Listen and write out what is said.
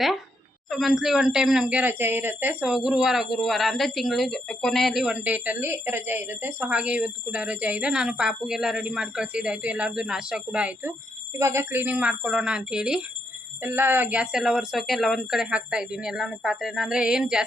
So monthly one time ನಮಗೆ ರಜೆ ಇರುತ್ತೆ. ಸೊ ಗುರುವಾರ ಗುರುವಾರ ಅಂದರೆ ತಿಂಗಳಿಗೆ ಕೊನೆಯಲ್ಲಿ ಒಂದು ಡೇಟಲ್ಲಿ ರಜೆ ಇರುತ್ತೆ. ಸೊ ಹಾಗೆ ಇವತ್ತು ಕೂಡ ರಜೆ ಇದೆ. ನಾನು ಪಾಪುಗೆಲ್ಲ ರೆಡಿ ಮಾಡಿ ಕಳಿಸಿದ್ದಾಯಿತು, ಎಲ್ಲರದ್ದು ನಾಷ್ಟ ಕೂಡ ಆಯಿತು. ಇವಾಗ ಕ್ಲೀನಿಂಗ್ ಮಾಡ್ಕೊಳ್ಳೋಣ ಅಂಥೇಳಿ ಎಲ್ಲ ಗ್ಯಾಸ್ ಎಲ್ಲ ಒರೆಸೋಕೆ ಎಲ್ಲ ಒಂದು ಕಡೆ ಹಾಕ್ತಾ ಇದ್ದೀನಿ ಎಲ್ಲನೂ ಪಾತ್ರೆನ. ಅಂದರೆ ಏನು ಜಾಸ್ತಿ.